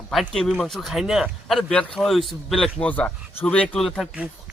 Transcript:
Bike আমি মাংস খাই না, আরে বের খাওয়া হয়েছে বেলেগ মজা, সবাই একলগে থাকবো।